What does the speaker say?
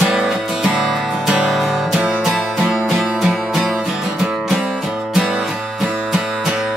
(no speech)